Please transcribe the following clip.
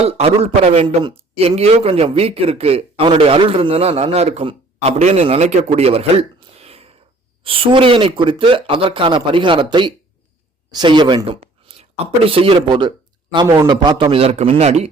அருள் பெற வேண்டும், எங்கேயோ கொஞ்சம் வீக் இருக்கு, அவனுடைய அருள் இருந்ததுன்னா நல்லா இருக்கும் அப்படின்னு நினைக்கக்கூடியவர்கள் சூரியனை குறித்து அதற்கான பரிகாரத்தை செய்ய வேண்டும். அப்படி செய்கிற போது நாம் ஒன்று பார்த்தோம் இதற்கு முன்னாடி.